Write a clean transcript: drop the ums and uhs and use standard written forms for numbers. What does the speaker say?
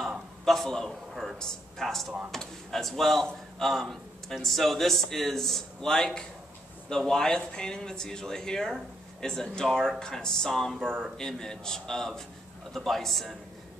Buffalo herds passed along as well. And so this is like the Wyeth painting that's usually here, is a dark, kind of somber image of the bison.